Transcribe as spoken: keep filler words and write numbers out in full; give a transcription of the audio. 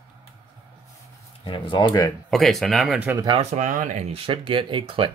And it was all good. Okay, so now I'm gonna turn the power supply on and you should get a click.